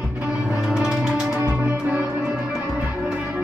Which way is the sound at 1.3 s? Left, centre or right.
Right.